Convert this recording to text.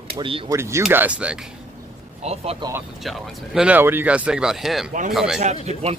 What do you guys think? I'll fuck off if Chad wants me to. No, what do you guys think about him Why don't we let coming? Chad pick one?